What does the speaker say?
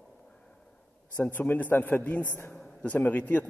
Es ist zumindest ein Verdienst des emeritierten